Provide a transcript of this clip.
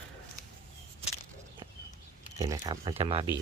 เห็นไหมครับ มันจะมาบีบ